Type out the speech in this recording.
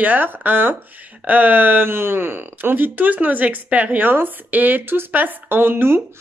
Hein. On vit tous nos expériences et tout se passe en nous.